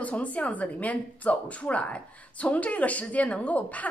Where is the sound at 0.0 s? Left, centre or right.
Left.